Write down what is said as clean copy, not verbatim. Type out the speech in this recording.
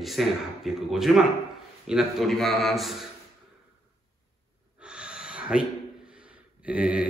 2850万になっております。はい。